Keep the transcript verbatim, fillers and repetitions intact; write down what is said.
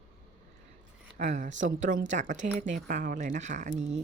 เอ่อส่งตรงจากประเทศเนปาลเลยนะคะ อันนี้